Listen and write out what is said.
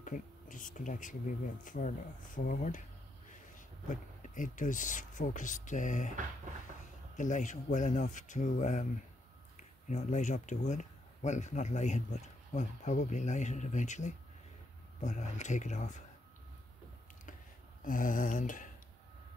This could actually be a bit further forward, but it does focus the light well enough to light up the wood. Well, not light it, but well, probably light it eventually. But I'll take it off. And